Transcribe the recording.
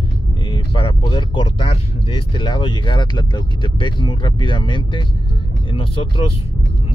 Para poder cortar de este lado, llegar a Tlatlauquitepec muy rápidamente. Nosotros